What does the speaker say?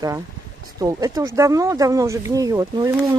Стол. Это уж давно-давно уже гниет, но ему.